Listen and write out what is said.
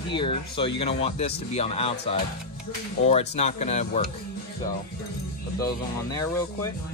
Here, so you're gonna want this to be on the outside or it's not gonna work. So put those on there real quick.